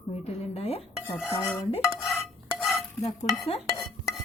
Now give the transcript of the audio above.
വീട്ടിലുണ്ടായ പപ്പായ കൊണ്ട് ഇതാ കുടിച്ച.